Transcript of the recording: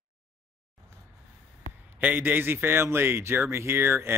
Hey, Daisy family, Jeremy here,